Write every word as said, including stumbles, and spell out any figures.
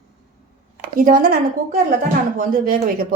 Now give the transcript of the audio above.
இதை வந்து நான் குக்கரில் தான் நான் இப்போ வந்து வேக வைக்க போகிறேன்.